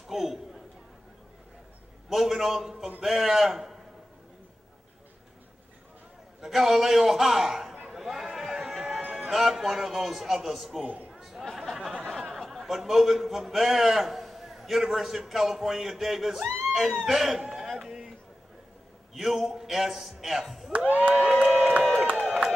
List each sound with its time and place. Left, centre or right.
0.1 s a man's voice: centre
2.0 s a man's voice: centre
6.4 s a man's voice: centre
7.9 s chatter: centre
9.1 s a man's voice: centre
10.8 s crowd: right
11.1 s chatter: centre
12.2 s a man's voice: centre
17.5 s a sound: centre
19.1 s a man's voice: centre
20.7 s crowd: right
21.1 s crowd: centre
22.2 s a sound: centre